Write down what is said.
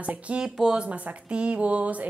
Equipos, más activos.